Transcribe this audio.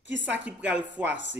Kisa ki pral fwase?